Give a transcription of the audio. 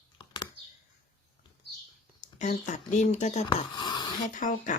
การตัดดิ้นก็จะตัดให้เท่ากับ